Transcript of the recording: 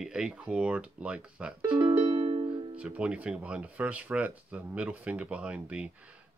The A chord like that. So pointing finger behind the first fret, the middle finger behind the